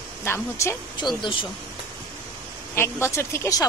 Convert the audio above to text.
দাম হচ্ছে 1400। 1 বছর থেকে সব।